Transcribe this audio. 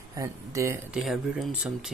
And they have written something.